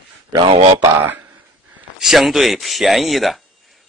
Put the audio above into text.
然后我把相对便宜的。